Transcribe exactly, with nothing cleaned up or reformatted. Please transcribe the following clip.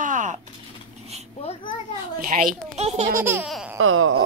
Hey, Nani. Oh.